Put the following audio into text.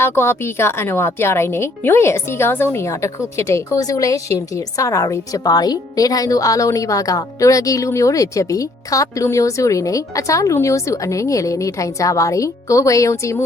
အကွာပီကအနဝါပြတိုင်းနဲ့မြို့ရဲ့အစည်ကားဆုံးနေရာတစ်ခုဖြစ်တဲ့ခိုဇူလဲရှင်ပြင်စတာတွေဖြစ်ပါတယ်။နေထိုင်သူအားလုံးနီးပါးကတူရကီလူမျိုးတွေဖြစ်ပြီးခတ်လူမျိုးစုတွေနဲ့အခြားလူမျိုးစုအနည်းငယ်လေးနေထိုင်ကြပါတယ်။ကိုးကွယ်ယုံကြည်မှု။